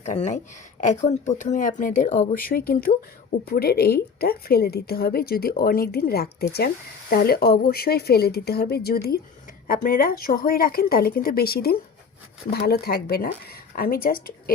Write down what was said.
নাই। এখন প্রথমে আপনাদের অবশ্যই কিন্তু উপরের এইটা ফেলে দিতে হবে। যদি অনেক দিন রাখতে চান তাহলে অবশ্যই ফেলে দিতে হবে। যদি আপনারা সহই রাখেন তাহলে কিন্তু বেশি দিন ভালো থাকবে না। আমি জাস্ট